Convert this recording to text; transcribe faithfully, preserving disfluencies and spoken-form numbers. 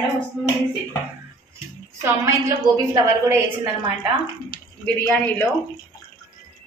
వస్తుంది. సో అమ్మ ఇందులో గోబీ ఫ్లవర్ కూడా వేసిందనమాట బిర్యానీలో.